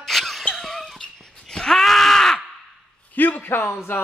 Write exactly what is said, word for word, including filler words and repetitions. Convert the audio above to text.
Ha! Cubicones on.